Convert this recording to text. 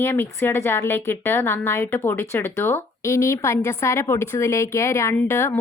മിക്സിയുടെ ജാറിലേക്കിട്ട് നന്നായിട്ട് പൊടിച്ചെടുത്തു. ഇനി പഞ്ചസാര പൊടിച്ചതിലേക്ക് 2